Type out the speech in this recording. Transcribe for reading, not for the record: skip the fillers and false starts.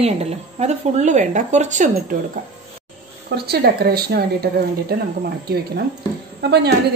ഉണ്ടല്ലോ, അത് ഫുള്ള് വേണ്ട, കുറച്ചൊന്ന് ഇട്ട് കൊടുക്കാം. കുറച്ച് ഡെക്കറേഷന് വേണ്ടിയിട്ട് നമുക്ക് മാറ്റി വെക്കണം. അപ്പോൾ ഞാനിത്